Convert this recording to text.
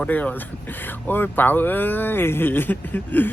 เด้อ โอ้ย เปาเอ้ย